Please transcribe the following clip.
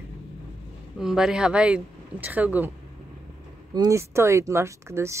Бари ҳавай чӣ хел гум, не стоит маршрутка.